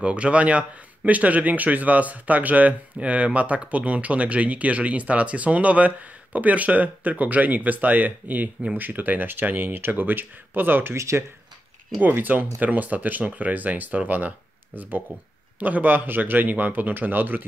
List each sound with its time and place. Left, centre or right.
0.0 s a man's voice: centre
11.0 s speech: right
12.0 s a man's voice: right